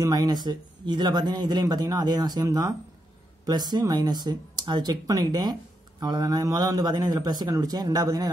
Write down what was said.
Minus. இதில் பார்த்தீங்கன்னா இதுலேயும் பார்த்தீங்கன்னா அதே தான், சேம் தான், ப்ளஸ்ஸு மைனஸு. அதை செக் பண்ணிக்கிட்டேன், அவ்வளோதான். நான் மொதல் வந்து பார்த்தீங்கன்னா இதில் ப்ளஸ் கண்டுபிடிச்சேன், ரெண்டாவது பார்த்தீங்கன்னா.